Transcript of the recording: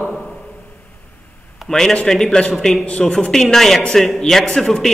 Minus 20 plus 15. So 15 தான் x, x 15.